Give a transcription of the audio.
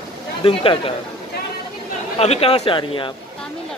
दुमका का। अभी कहाँ से आ रही हैं आप?